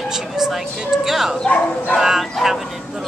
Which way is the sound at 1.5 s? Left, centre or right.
Left.